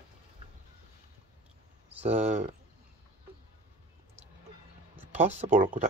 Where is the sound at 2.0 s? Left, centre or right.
Right.